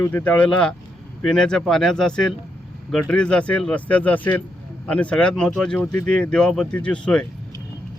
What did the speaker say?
होते त्यावेळेला पिण्याच्या पाण्याचं असेल, गटरीचं असेल, रस्त्याचं असेल आणि सगळ्यात महत्त्वाची होती ती देवाबत्तीची सोय.